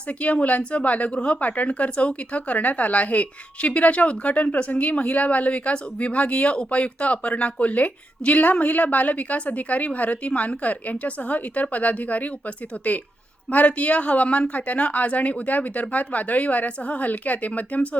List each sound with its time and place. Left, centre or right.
0.1 s a woman's voice: left